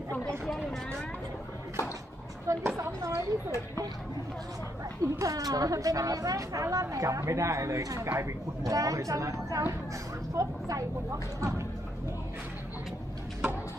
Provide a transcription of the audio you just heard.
ส่งใจเชียร์อยู่นะ คนที่ซ้อมน้อยที่สุด สวัสดีค่ะเป็นยังไงบ้างคะรอบไหน จำไม่ได้เลยกลายเป็นคุณหมอไปซะแล้ว จำครบใส่หมวก